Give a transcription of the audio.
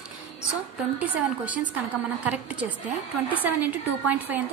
So 27 questions కనుక మనం correct చేస్తే 27 ఇంటూ 2.5 ఎంత?